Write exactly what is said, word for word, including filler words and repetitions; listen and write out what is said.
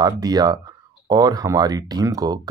दिया और हमारी टीम को।